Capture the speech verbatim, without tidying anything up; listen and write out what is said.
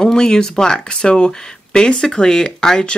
Only use black. So basically I just